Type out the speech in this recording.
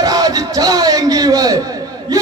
राज चलाएंगी वह। ये।